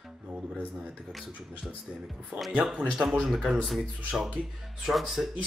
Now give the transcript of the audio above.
Много добре знаете как се случват нещата с тези микрофони. Няколко неща можем да кажем за самите слушалки. Слушалките са